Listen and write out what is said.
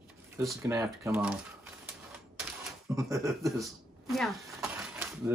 This is gonna have to come off. This. Yeah.